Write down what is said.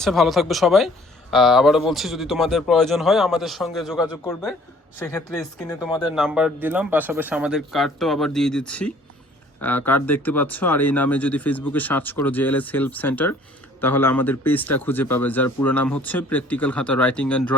ভালো থাকবে সবাই। আবারও বলছি, যদি তোমাদের প্রয়োজন হয় আমাদের সঙ্গে যোগাযোগ করবে। সেক্ষেত্রে স্ক্রিনে তোমাদের নাম্বার দিলাম, পাশাপাশি আমাদের কার্ডটাও আবার দিয়ে দিচ্ছি। কার্ড দেখতে পাচ্ছ। আর এই নামে যদি ফেসবুকে সার্চ করো JLS help centre, তাহলে আমাদের পেজটা খুঁজে পাবে, যার পুরো নাম হচ্ছে প্র্যাকটিক্যাল খাতা রাইটিং অ্যান্ড।